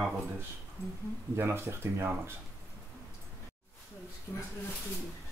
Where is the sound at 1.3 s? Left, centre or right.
Right.